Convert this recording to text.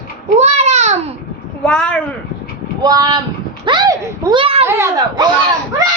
Worm. Worm. Worm. Worm. Worm.